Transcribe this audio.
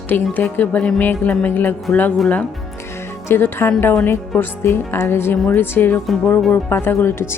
কিন্তু একেবারে মেঘলা মেঘলা ঘোলা ঘোলা, যেহেতু ঠান্ডা অনেক পড়ছে। আর এই যে মরিচের এরকম বড় বড় পাতাগুলো একটু।